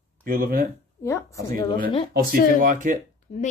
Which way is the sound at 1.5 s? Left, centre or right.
Centre.